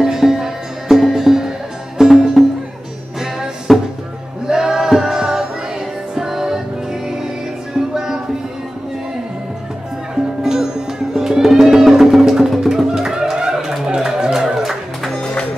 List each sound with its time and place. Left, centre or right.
0.0 s music: centre
3.7 s music: centre
4.5 s music: centre
10.4 s music: centre
15.1 s music: centre